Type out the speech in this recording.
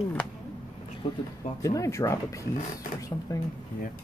Just put the box on. Didn't I drop a piece or something? Yeah.